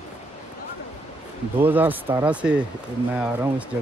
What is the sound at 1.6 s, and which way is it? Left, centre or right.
Speech, centre.